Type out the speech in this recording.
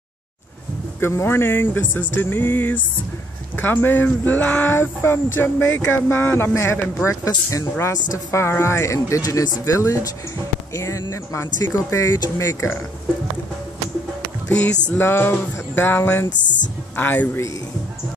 Good morning, this is Denise coming live from Jamaica, man. I'm having breakfast in Rastafari Indigenous Village in Montego Bay, Jamaica. Peace, love, balance, Irie.